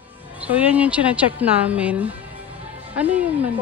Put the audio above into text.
So, yan yung chine-check namin. Ano yung